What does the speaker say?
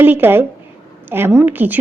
তালিকায় এমন কিছু।